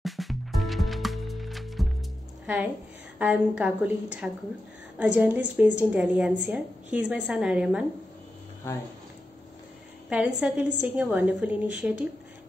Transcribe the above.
Hi, I'm Kakoli Thakur, a journalist based in Delhi NCR. He is my son Aryaman. Hi. Parent Circle is taking a wonderful initiative.